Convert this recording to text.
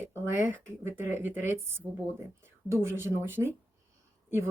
Легкий вітерець свободи. Дуже жіночний. І